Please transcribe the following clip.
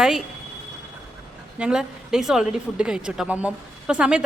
ഞങ്ങൾ days already food കഴിച്ചു കേട്ടോ. മമ്മം ഇപ്പോൾ സമയം.